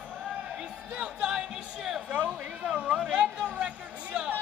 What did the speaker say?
He's still tying his shoe. So he's not running. Let the record show.